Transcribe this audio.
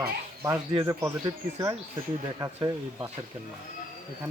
বাঁশ দিয়ে যে পজিটিভ কিছু হয় সেটি দেখাচ্ছে এই বাঁশের কেল্লা। এখানে।